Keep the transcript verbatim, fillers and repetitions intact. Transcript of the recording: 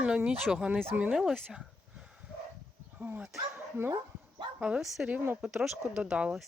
Нічого не змінилося. От. Ну, але все рівно потрошку додалось.